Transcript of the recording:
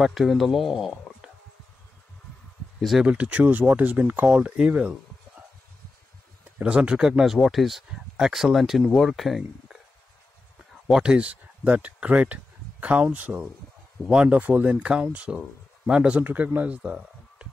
Effective in the Lord. Is able to choose what has been called evil. He doesn't recognize what is excellent in working, what is that great counsel, wonderful in counsel. Man doesn't recognize that.